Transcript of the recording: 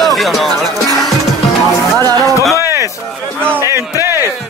¿Cómo es? En 3.